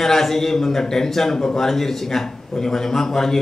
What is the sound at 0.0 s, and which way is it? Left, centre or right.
A man's voice, centre.